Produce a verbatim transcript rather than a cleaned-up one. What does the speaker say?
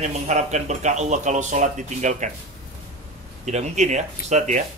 Mengharapkan berkah Allah kalau sholat ditinggalkan? Tidak mungkin ya, Ustadz ya.